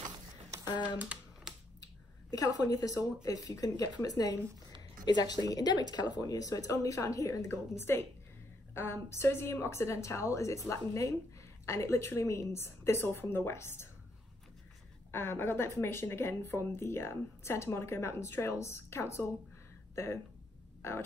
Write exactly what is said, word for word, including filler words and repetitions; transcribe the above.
Um, the California thistle, if you couldn't get from its name, is actually endemic to California, so it's only found here in the Golden State. Um, Cirsium occidentale is its Latin name, and it literally means thistle from the west. Um, I got that information again from the um, Santa Monica Mountains Trails Council, the uh,